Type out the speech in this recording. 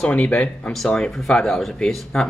So on eBay, I'm selling it for $5 a piece. Not